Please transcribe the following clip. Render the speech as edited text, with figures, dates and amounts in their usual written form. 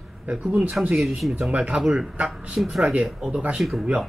그분 참석해 주시면 정말 답을 딱 심플하게 얻어 가실 거고요.